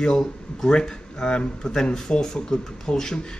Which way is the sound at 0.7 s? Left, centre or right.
Centre.